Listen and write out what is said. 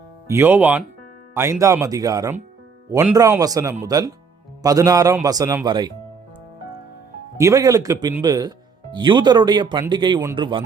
யோவான் 5ஆம் அதிகாரம் 1ஆம் வசனம் முதல் 16ஆம் வசனம் வரை. இவைகளுக்கு பின்பு யூதருடைய பண்டிகை ஒன்று.